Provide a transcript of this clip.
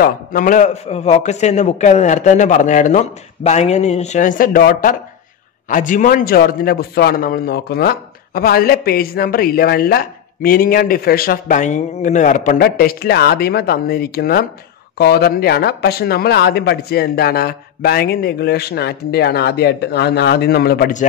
നമ്മൾ ഫോക്കസ് ചെയ്യുന്ന ബുക്ക് അത് നേരത്തെ തന്നെ പറഞ്ഞായിരുന്നു, bank and insurance doctor Ajimon ജോർജിന്റെ പുസ്തകമാണ് നമ്മൾ നോക്കുന്നത്. അപ്പോൾ അതിലെ page number 11 meaning and definition of banking കിടപ്പുണ്ട്. ടെസ്റ്റിൽ ആദ്യമേ തന്നിരിക്കുന്ന കോദറിന്റെയാണ്. പക്ഷെ നമ്മൾ ആദ്യം പഠിച്ചത് എന്താണ്? ബാങ്കിങ് റെഗുലേഷൻ ആക്ടിന്റെയാണ് ആദ്യം നമ്മൾ പഠിച്ചത്.